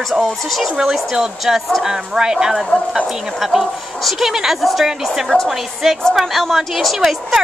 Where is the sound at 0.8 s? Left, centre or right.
Centre.